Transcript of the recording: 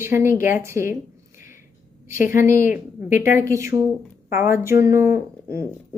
গেছে সেখানে বেটার কিছু পাওয়ার জন্য।